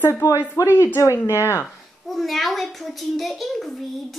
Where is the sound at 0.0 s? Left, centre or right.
Left.